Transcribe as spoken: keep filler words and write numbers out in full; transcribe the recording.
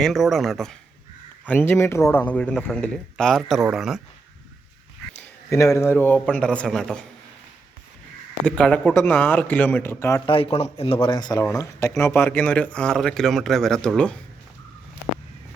Main റോഡാണ് കേട്ടോ. അഞ്ച് മീറ്റർ റോഡാണ് വീടിന്റെ ഫ്രണ്ടിൽ, ടാറിട്ട റോഡാണ്. പിന്നെ വരുന്ന ഒരു ഓപ്പൺ ടെറസാണ് കേട്ടോ. ഇത് കഴക്കൂട്ടം നിന്ന് ആറ് കിലോമീറ്റർ കാട്ടായിക്കോണം എന്ന് പറയുന്ന സ്ഥലമാണ്. ടെക്നോ പാർക്കിൽ നിന്ന് ഒരു ആറര കിലോമീറ്ററേ വരത്തുള്ളൂ.